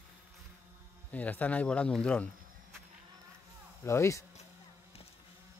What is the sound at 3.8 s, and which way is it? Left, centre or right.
Speech, left.